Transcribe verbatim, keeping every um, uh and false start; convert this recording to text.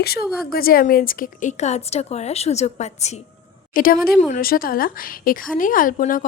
সৌভাগ্য যে আমি আজকে এই কাজটা করার সুযোগ পাচ্ছি। এটা আমাদের মনসাতলা, এখানেই আলপনা।